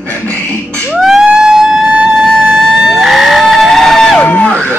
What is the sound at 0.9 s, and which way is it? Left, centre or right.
Emergency vehicle, centre.